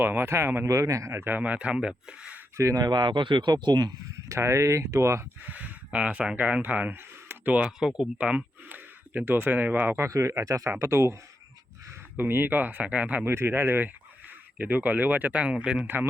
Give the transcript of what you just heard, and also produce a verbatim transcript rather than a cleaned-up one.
ก่อนว่าถ้ามัน work เนี่ยอาจจะมาทำแบบ solenoid valve ก็คือควบคุมใช้ตัว อ่าสั่งการผ่านตัวควบคุมปั๊ม เป็นตัว solenoid valve ก็คืออาจจะสามประตู ตรงนี้ก็สั่งการผ่านมือถือได้เลย เดี๋ยวดูก่อนหรือว่าจะตั้งเป็น timer.